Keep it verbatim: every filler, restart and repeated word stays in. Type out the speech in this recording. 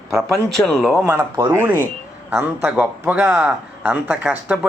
ప్రపంచంలో మన పరువుని అంత గొప్పగా అంత కష్టపడి.